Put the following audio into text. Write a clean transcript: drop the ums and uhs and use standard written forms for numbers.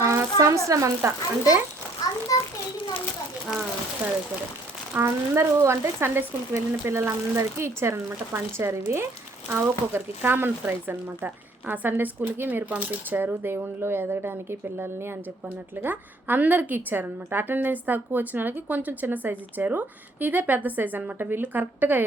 సంవత్సరం అంతా అంటే సరే సరే, అందరూ అంటే సండే స్కూల్కి వెళ్ళిన పిల్లలందరికీ ఇచ్చారనమాట, పంచారు ఇవి. ఒక్కొక్కరికి కామన్ ప్రైజ్ అనమాట. సండే స్కూల్కి మీరు పంపించారు దేవుళ్ళో ఎదగడానికి పిల్లల్ని అని చెప్పన్నట్లుగా అందరికీ ఇచ్చారనమాట. అటెండెన్స్ తక్కువ వచ్చిన వాళ్ళకి కొంచెం చిన్న సైజ్ ఇచ్చారు, ఇదే పెద్ద సైజ్ అనమాట. వీళ్ళు కరెక్ట్గా.